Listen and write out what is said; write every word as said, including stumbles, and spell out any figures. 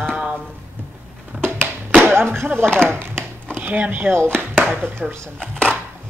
Um, but I'm kind of like a handheld type of person.